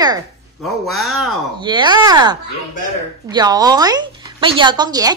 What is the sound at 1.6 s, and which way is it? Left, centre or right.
Speech, centre.